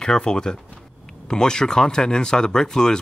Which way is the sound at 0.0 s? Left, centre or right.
Centre.